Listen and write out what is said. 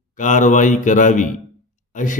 कारवाई करावी असे.